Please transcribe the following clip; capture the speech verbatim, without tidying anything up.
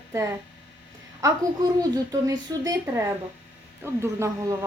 Те. А кукурудзу то не сюди треба. От дурна голова.